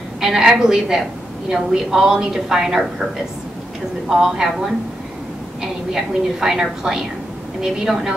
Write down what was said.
And I believe that, you know, we all need to find our purpose because we all have one, and we need to find our plan. And maybe you don't know.